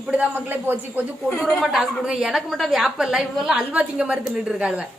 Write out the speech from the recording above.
இப்படிதான் மக்களே போச்சு. கொஞ்சம் கொடூரமா டாஸ்க் கொடுங்க. எனக்கு மட்டும் வியாப்பம் இல்லை, இவ்வளோ அல்வா திங்க மாதிரி தின்னுட்டு இருக்காளுவ.